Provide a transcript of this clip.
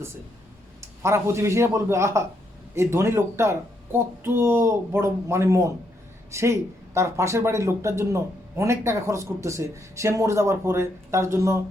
পাড়া প্রতিবেশীরা বলবে, আহা, এই ধনী লোকটার কত বড় মানে মন, সেই তার পাশের বাড়ির লোকটার জন্য অনেক টাকা খরচ করতেছে, সে মরে যাওয়ার পরে তার জন্য।